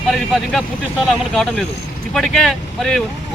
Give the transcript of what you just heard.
మరి అది ఇంకా పూర్తి స్థాయిలో అమలు కావడం లేదు. ఇప్పటికే మరి.